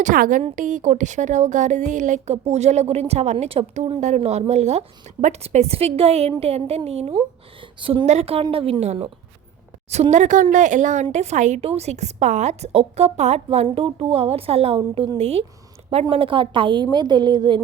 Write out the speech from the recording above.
చాగంటి కోటేశ్వరరావు గారిది లైక్ పూజల గురించి అవన్నీ చెప్తూ ఉంటారు నార్మల్గా. బట్ స్పెసిఫిక్గా ఏంటి అంటే నేను సుందరకాండ విన్నాను. సుందరకాండ ఎలా అంటే 5 to 6 parts, ఒక్క part 1 to 2 hours అలా ఉంటుంది. బట్ మనకు ఆ టైమే తెలియదు.